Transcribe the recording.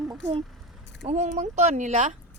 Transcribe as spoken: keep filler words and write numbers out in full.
บักฮุงบักฮุงเบิ่งต้นนี่เหรอ